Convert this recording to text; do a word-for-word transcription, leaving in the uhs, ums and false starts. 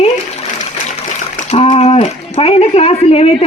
ఆ, పైన క్లాసులు ఏవైతే.